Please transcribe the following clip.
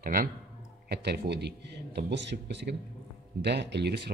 تمام؟ الحتة اللي فوق دي. طب بص بص كده، ده ال urethra.